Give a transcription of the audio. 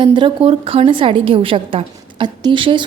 चंद्रकोर खण साडी घेऊ शकता. अतिशय.